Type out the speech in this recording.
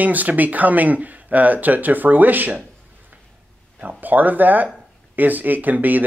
Seems to be coming to fruition. Now, part of that is it can be